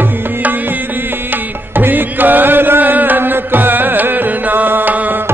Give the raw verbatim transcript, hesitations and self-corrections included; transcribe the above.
फिकर न करना।